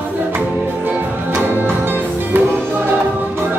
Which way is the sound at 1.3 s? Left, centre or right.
Right.